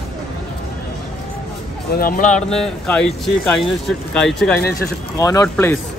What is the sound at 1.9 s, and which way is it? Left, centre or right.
Speech, left.